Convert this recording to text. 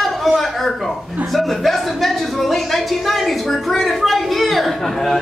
A la Urkel. Some of the best inventions of the late 1990s were created right here.